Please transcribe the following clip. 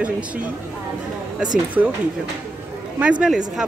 A gente ir. Assim, foi horrível. Mas beleza, tá?